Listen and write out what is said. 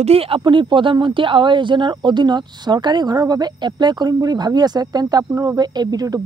যদি আপুনি প্ৰধানমন্ত্ৰী আৱাস যোজনাৰ অধীনত চৰকাৰী ঘৰৰ বাবে এপ্লাই কৰিম বুলি ভাবি আছে, তেন্তে আপোনাৰ বাবে এই ভিডিঅ'টো।